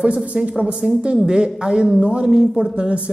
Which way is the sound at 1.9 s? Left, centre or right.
Right.